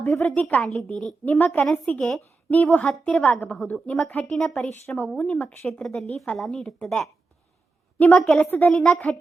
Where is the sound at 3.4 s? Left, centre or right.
Left.